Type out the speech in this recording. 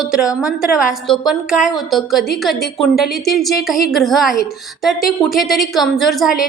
मंत्र वाचतो, पण काय होतं, कधी कधी कुंडलीतील जे काही ग्रह आहेत तर ते कुठेतरी कमजोर झाले.